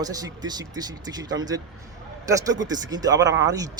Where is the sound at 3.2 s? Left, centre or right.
Right.